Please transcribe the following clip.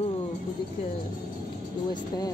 وديك ال western.